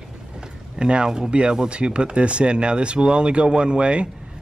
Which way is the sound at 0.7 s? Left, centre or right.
Right.